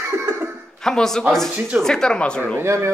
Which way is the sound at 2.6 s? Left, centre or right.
Right.